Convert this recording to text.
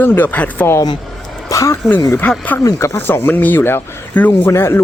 รื่อง The Platform ภาค1หรือภาค1กับภาค2มันมีอยู่แล้ว ลุงคนนี้